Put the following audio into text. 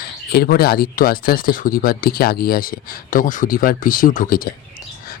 এরপরে আদিত্য আস্তে আস্তে সুদীপার দিকে আগিয়ে আসে। তখন সুদীপার পিসিও ঢুকে যায়।